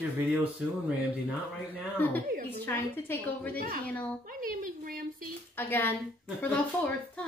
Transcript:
Your video soon, Ramsey. Not right now. He's trying to take over the channel. My name is Ramsey. Again, for the fourth time.